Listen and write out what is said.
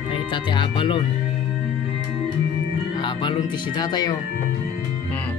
Ay ita ti abalon. Abalon ti sida tayo.